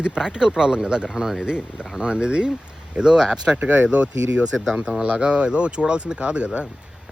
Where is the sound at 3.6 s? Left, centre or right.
Right.